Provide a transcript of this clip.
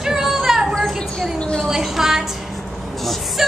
After all that work, it's getting really hot. So